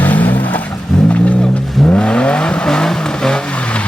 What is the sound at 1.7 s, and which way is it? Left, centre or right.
Vehicle, centre.